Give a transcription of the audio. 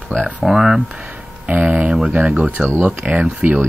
Platform, and we're going to go to look and feel.